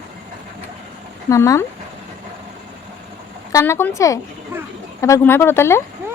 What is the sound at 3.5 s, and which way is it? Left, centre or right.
Speech, centre.